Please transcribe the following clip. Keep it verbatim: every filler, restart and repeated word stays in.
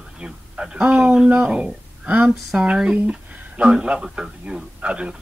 of you. I just Oh no, I'm sorry. No, it's not because of you. I just.